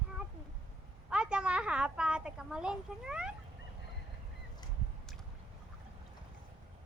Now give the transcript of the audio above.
ว่าจะมาหาปลาแต่กลับมาเล่นซะงั้น